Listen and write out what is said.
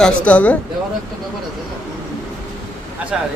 আসতে হবে। দেওয়ারও একটা ব্যাপার আছে না। আচ্ছা।